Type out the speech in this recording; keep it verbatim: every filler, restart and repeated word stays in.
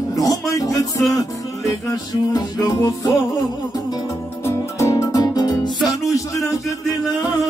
Numai cât să le ajungă o foc, să nu-și tragă de la.